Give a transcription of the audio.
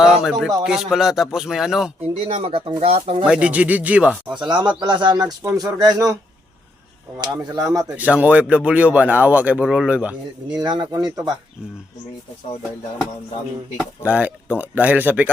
Ah, may briefcase pala, tapos may ano, Hindi na magatong-gatong, guys. may DJ-DJ ba? Oh, salamat pala sa nag-sponsor, guys, no. Oh, maraming salamat eh. Isang OFW ba, naawa kay Buroloy ba? Binilhan ako nito ba? Lumiit ang sao dahil daming pick up. Dahil sa pick.